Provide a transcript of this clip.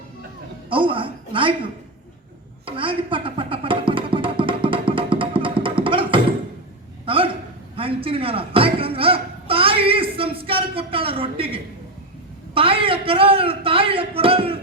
ಅವ್ವ ನಾಯ್ಕ ನಾಯಿ ಪಟ ಪಟ ಪಟ ಪಟ ಪಟ ಪಟ ಪಟ ಪಟ ಪಟ ಪಟ ಪಟ ತಗೊಂಡು ಹಂಚಿನ ಮೇಲೆ ಹಾಕಂದ್ರ ತಾಯಿ ಸಂಸ್ಕಾರ ಕೊಟ್ಟಾಳ ರೊಟ್ಟಿಗೆ. ತಾಯಿಯ ಕರ, ತಾಯಿಯ ಕೊರ.